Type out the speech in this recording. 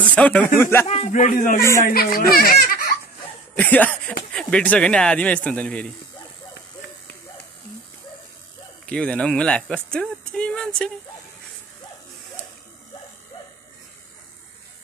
मुला। भेटिसक्यो नि आधीमा यस्तो हुन्छ नि फेरि। के हुँदैन मुला, कस्तो तिमी मान्छे नि।